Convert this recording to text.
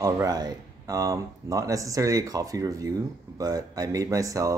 All right. Not necessarily a coffee review, but I made myself